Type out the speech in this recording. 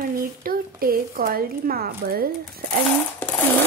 You need to take all the marbles and keep.